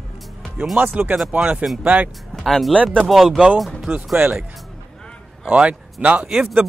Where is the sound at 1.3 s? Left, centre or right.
Right.